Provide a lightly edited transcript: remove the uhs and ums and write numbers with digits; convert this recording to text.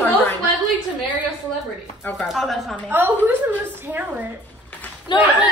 Most likely to marry a celebrity. Okay. Oh, that's not me. Oh, who's the most talent? No,